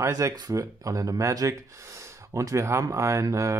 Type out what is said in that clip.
Isaac für Orlando Magic. Und wir haben ein